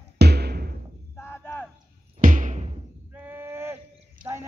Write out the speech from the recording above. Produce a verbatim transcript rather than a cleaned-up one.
सादर।